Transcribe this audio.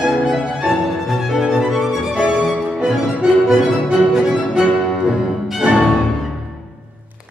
(no speech)